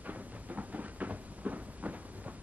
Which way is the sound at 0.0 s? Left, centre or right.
Right.